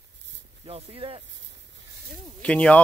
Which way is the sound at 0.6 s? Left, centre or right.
Right.